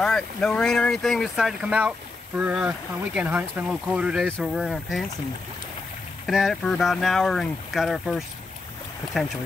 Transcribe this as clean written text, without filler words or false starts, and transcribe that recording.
All right, no rain or anything. We decided to come out for a weekend hunt. It's been a little colder today, so we're wearing our pants and been at it for about an hour and got our first potentially.